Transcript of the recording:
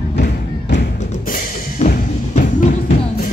Robustiano.